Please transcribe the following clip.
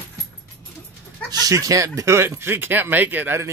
She can't do it. She can't make it. I didn't.